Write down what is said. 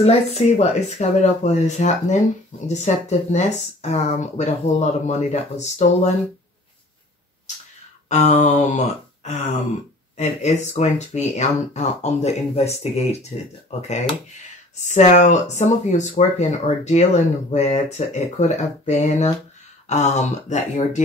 Let's see what is coming up, what is happening. Deceptiveness with a whole lot of money that was stolen. And it's going to be on the investigated, okay? So some of you, Scorpion, are dealing with, it could have been that you're dealing